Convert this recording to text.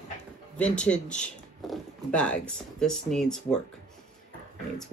Vintage bags. This needs work. Needs